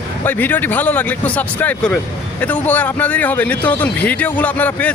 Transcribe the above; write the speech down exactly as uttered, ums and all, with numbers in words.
ওই ভিডিওটি ভালো লাগলে একটু সাবস্ক্রাইব করবেন, এতে উপকার আপনাদেরই হবে। নিত্য নতুন ভিডিওগুলো আপনারা পেয়ে।